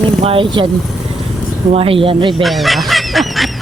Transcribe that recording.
Ni Marian Rivera.